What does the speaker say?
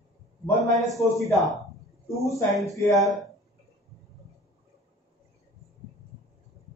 1 minus cos theta 2 sin square।